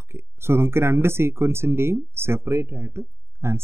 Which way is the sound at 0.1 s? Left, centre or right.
Right.